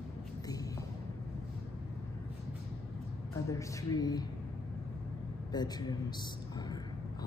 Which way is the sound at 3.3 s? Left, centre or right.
Centre.